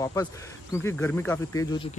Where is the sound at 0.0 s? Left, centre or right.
Centre.